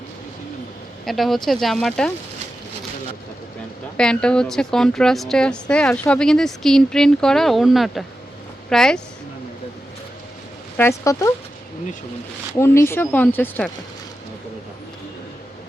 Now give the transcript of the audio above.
এটা হচ্ছে জামাটা, প্যান্টটা। প্যান্টটা হচ্ছে কন্ট্রাস্টে আছে, আর সবই কিন্তু স্ক্রিন প্রিন্ট করা। ওড়নাটা প্রাইস কত? 1950 টাকা। তারপরে এটা।